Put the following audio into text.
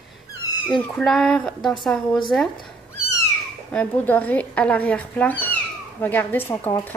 Une couleur dans sa rosette. Un beau doré à l'arrière-plan. On va garder son contraste.